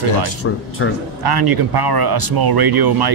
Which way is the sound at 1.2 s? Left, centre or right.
Right.